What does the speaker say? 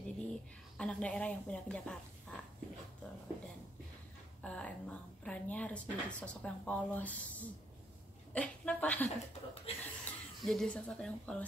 Jadi anak daerah yang pindah ke Jakarta gitu loh, dan emang perannya harus jadi sosok yang polos. Kenapa? Jadi sosok yang polos.